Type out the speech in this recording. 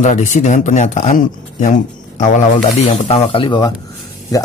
Kontradiksi dengan pernyataan yang awal-awal tadi, yang pertama kali, bahwa nggak.